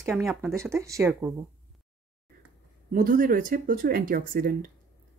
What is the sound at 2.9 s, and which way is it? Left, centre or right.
Speech, right.